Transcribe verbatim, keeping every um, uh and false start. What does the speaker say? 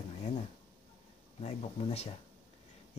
Ayan na. Naibook mo na siya.